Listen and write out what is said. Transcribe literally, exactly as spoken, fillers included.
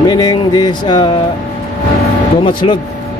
Meaning this uh, too much load.